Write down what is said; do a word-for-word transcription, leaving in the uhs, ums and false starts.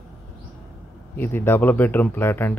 ఇది double bedroom flat అండి.